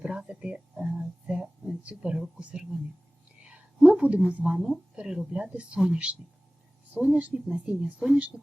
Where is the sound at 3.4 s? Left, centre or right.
Right.